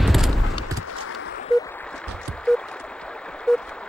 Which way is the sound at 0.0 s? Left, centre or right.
Centre.